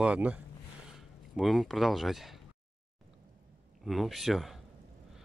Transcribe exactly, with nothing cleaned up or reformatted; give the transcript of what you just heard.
Ладно, будем продолжать. Ну все.